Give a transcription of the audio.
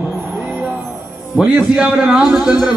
बोलिए सियावर रामचंद्र।